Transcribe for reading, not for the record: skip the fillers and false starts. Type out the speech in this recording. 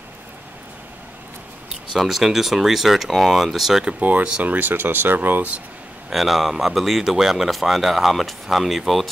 So I'm just going to do some research on the circuit board, some research on servos, and I believe the way I'm going to find out how many volts